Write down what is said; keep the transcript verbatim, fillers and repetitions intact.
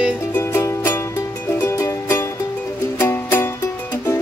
(no speech)